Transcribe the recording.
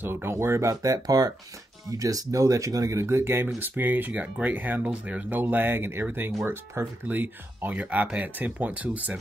So don't worry about that part. You just know that you're going to get a good gaming experience. You got great handles. There's no lag and everything works perfectly on your iPad 10.2